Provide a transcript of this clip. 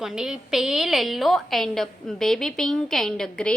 Pale yellow and baby pink and grey.